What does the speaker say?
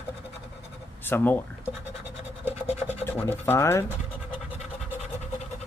Some more. 25.